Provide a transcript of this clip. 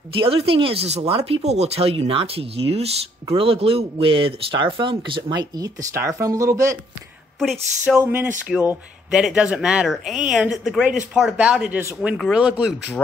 The other thing is a lot of people will tell you not to use Gorilla Glue with styrofoam because it might eat the styrofoam a little bit, but it's so minuscule that it doesn't matter. And the greatest part about it is when Gorilla Glue